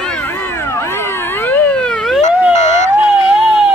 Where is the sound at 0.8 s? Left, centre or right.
Centre.